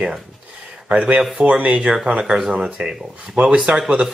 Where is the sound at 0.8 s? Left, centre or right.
Right.